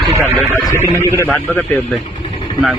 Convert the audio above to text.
चाललोय. भातशेती म्हणजे इकडे भात बघा पेरलंय.